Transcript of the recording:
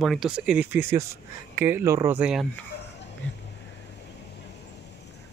Bonitos edificios que lo rodean.